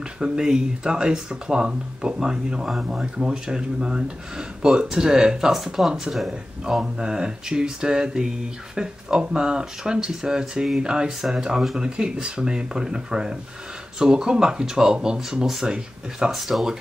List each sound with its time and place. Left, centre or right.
0.2 s speech: centre
5.5 s speech: centre
11.1 s speech: centre
11.8 s speech: centre